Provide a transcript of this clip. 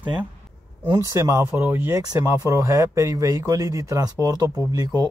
हैं। Un semaforo, ये एक semaforo है per i veicoli di trasporto pubblico।